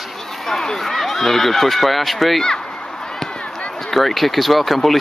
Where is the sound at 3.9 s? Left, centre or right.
Centre.